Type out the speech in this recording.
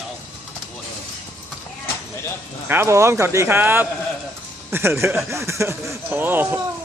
ครับผมสวัสดีครับ โอ้